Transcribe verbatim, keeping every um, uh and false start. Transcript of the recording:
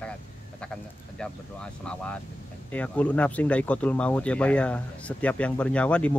Kita katakan saja berdoa selawat gitu kan. Ya, kullu nafsin dha'iqatul maut ya, Bah ya. Setiap yang bernyawa di.